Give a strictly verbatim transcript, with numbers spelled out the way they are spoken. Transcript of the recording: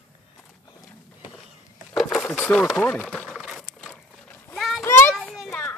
It's still recording. La, la, la, la.